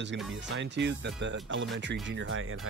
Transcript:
Is going to be assigned to that the elementary, junior high, and high